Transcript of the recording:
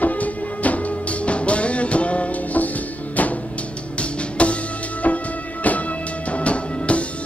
Money and cars.